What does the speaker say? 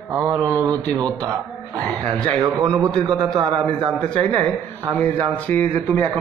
আমার অনুভূতি বোতা। হ্যাঁ, যাই হোক, অনুভূতির কথা তো আর আমি জানতে চাই নাই। আমি জানছি যে তুমি এখন।